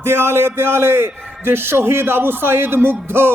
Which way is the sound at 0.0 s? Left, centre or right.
Right.